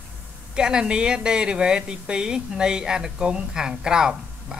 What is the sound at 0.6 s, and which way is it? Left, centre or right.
A woman's voice, centre.